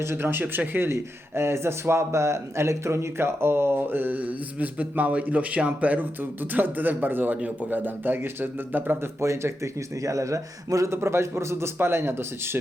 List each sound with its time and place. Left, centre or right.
0.0 s a man's voice: right
9.2 s a man's voice: right
10.9 s a man's voice: right